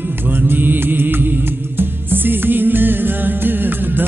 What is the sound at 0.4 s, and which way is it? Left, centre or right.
Music, right.